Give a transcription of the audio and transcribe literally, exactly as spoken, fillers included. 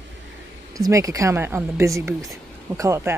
Just make a comment on the busy booth. We'll call it that.